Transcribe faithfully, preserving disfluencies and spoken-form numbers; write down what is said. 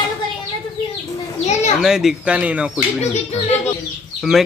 चालू करेंगे ना तो फिर नहीं दिखता नहीं ना, कुछ भी नहीं दिखता। तो मैं।